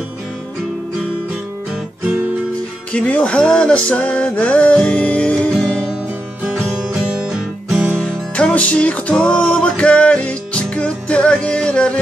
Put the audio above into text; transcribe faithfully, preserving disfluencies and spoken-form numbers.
君を離さない。楽しいことばかり作ってあげられ。